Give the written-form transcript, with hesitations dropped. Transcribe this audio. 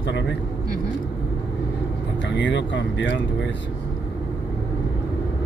Otra vez. Porque han ido cambiando eso.